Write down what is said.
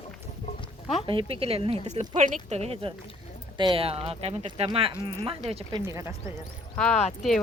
हा? पण हे पिकलेलं नाही, तसलं फळ निघतं का ह्याचं ते काय म्हणतात त्या महादेवाच्या पेंडिकात असतं ह्याच्यात. हा ते.